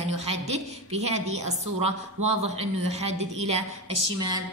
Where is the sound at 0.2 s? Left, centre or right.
Centre.